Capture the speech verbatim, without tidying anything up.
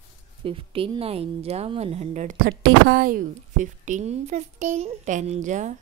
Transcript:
Fifteen nine जा one hundred thirty five. Fifteen Fifteen ten जा।